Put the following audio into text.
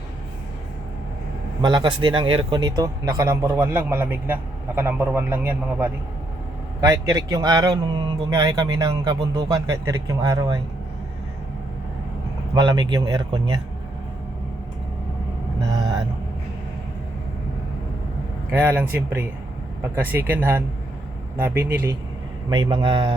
Malakas din ang aircon nito. Naka number 1 lang, malamig na. Naka number 1 lang yan, mga buddy. Kahit tirik yung araw, nung bumiyahe kami ng kabundukan, kahit tirik yung araw ay malamig yung aircon niya. Na ano. Kaya lang siyempre, pagka second hand na binili, may mga